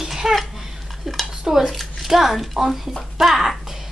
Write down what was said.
Can't store his gun on his back.